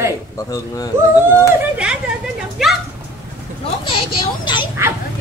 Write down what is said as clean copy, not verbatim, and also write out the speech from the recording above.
Tao thương đi giống như Uống đi chị, uống đi.